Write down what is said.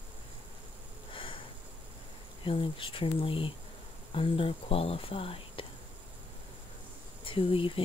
Feeling extremely underqualified to even.